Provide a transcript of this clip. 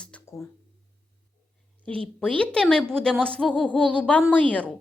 Ліпити ми будемо свого голуба миру.